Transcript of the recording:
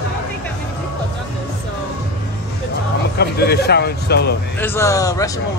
I don't think that many people have done this, so good job. I'm gonna come do this challenge solo. There's a restroom over.